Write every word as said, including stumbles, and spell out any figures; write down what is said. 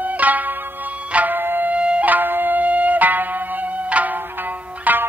(no speech)